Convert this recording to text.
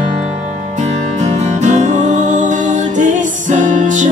我的心。